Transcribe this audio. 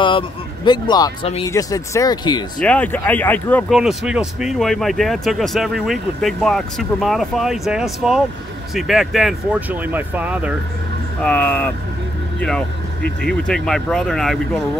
Big blocks. I mean, you just said Syracuse. Yeah, I grew up going to Oswego Speedway. My dad took us every week with big block super modifieds, asphalt. See, back then, fortunately, my father, you know, he would take my brother and I, we'd go to